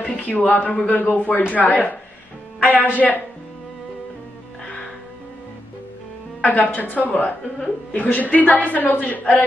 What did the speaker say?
Pick you up and we're gonna go for a drive. A já že: A Gabča, co, vole? Jakože ty tady se mnou chceš.